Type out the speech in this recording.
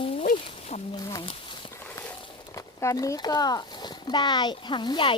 ยทำยังไง ตอนนี้ก็ได้ถังใหญ่